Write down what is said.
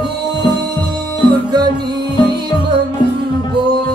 غنیمن۔